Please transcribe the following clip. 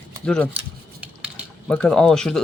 Durun. Bakalım. Aa, şurada.